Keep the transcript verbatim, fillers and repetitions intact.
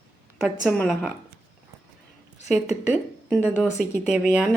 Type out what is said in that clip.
பச்சை மிளகா சேர்த்துட்டு இந்த தோசைக்கு தேவையான.